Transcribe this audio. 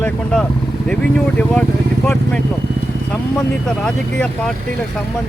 లేకుండా రెవెన్యూ డిపార్ట్మెంట్లో సంబంధిత రాజకీయ పార్టీలకు సంబంధించి.